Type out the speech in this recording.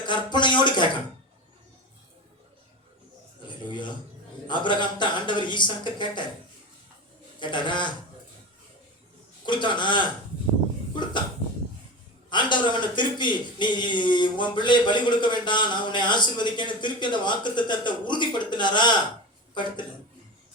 கற்பனையோடு கேட்கணும். அல்லேலூயா. ஆபிரகாம்ட்ட ஆண்டவர் ஈசாக்க கேட்டார். கேட்டாரா? கொடுத்தானா? கொடுத்தான். ஆண்டவர் அவனை திருப்பி, நீ உன் பிள்ளையை பலி கொடுக்க வேண்டாம், நான் உன்னை ஆசீர்வதிக்கேன்னு திருப்பி அந்த வாக்குத்தத்தத்தை உறுதிப்படுத்தினாரா? படுத்தினார்.